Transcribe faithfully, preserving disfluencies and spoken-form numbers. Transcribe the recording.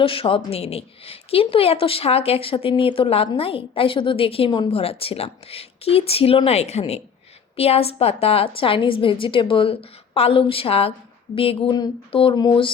সব নিয়ে নিই, কিন্তু এত শাক একসাথে নিয়ে তো লাভ নাই, তাই শুধু দেখেই মন ভরাচ্ছিলাম। কি ছিল না এখানে, পেঁয়াজ পাতা, চাইনিজ ভেজিটেবল, পালং শাক, বেগুন, তরমুজ।